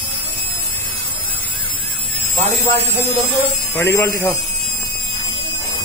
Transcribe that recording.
पानी की बाल्टी उधर से, पानी की बाल्टी खा।